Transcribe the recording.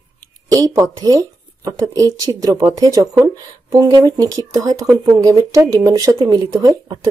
এই পথে অর্থাৎ এই ছিদ্র পথে যখন পুংগ্যামেট নিক্ষিপ্ত হয় তখন পুংগ্যামেটটা ডিম্বাণুর সাথে মিলিত হয়, অর্থাৎ।